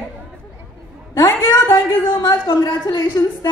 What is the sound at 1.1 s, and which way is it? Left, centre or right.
Speech, left.